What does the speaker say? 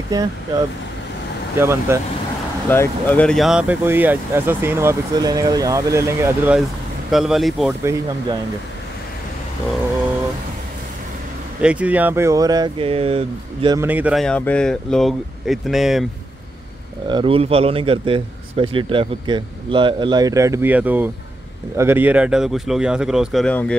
देखते हैं क्या क्या बनता है। लाइक अगर यहाँ पे कोई ऐसा सीन हुआ पिक्चर लेने का तो यहाँ पे ले लेंगे, अदरवाइज़ कल वाली पोर्ट पे ही हम जाएंगे। तो एक चीज़ यहाँ पे और है कि जर्मनी की तरह यहाँ पे लोग इतने रूल फॉलो नहीं करते, स्पेशली ट्रैफिक के। लाइट रेड भी है तो अगर ये रेड है तो कुछ लोग यहाँ से क्रॉस कर रहे होंगे।